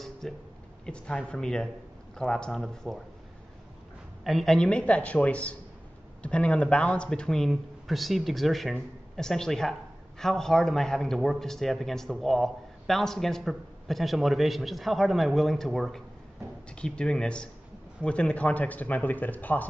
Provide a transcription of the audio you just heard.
Is it it's time for me to collapse onto the floor? And you make that choice depending on the balance between perceived exertion, essentially how hard am I having to work to stay up against the wall, balanced against potential motivation, which is how hard am I willing to work to keep doing this within the context of my belief that it's possible.